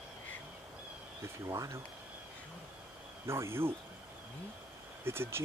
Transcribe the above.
If you want to. No, you. Me? It's a